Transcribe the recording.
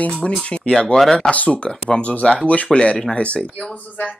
Bonitinho. E agora, açúcar. Vamos usar 2 colheres na receita. E vamos usar